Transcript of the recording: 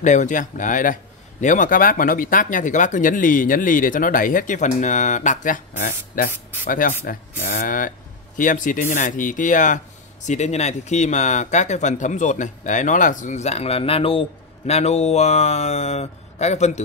Đều cho em. Đấy, đây. Nếu mà các bác mà nó bị tắc nha thì các bác cứ nhấn lì để cho nó đẩy hết cái phần đặc ra. Đấy, đây, bác thấy không? Đây. Đấy. Khi em xịt lên như này thì cái xịt lên như này thì khi mà các cái phần thấm rột này, đấy, nó là dạng là nano các cái phân tử.